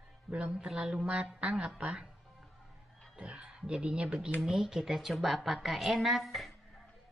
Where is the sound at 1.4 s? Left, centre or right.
Centre.